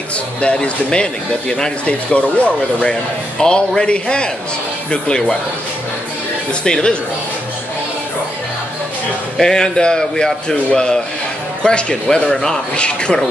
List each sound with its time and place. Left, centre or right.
0.4 s a man's voice: left
6.6 s a man's voice: centre
9.4 s a man's voice: centre